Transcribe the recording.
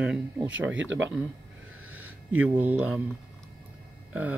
Or sorry, hit the button, you will